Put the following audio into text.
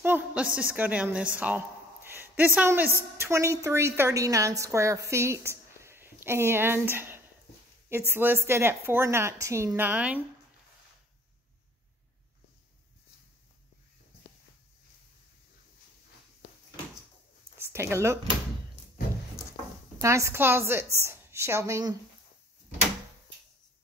Well, let's just go down this hall. This home is 2339 square feet, and it's listed at $419,900. Let's take a look. Nice closets, shelving.